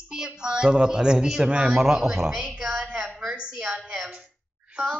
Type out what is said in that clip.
تضغط عليها للسماع مرة أخرى.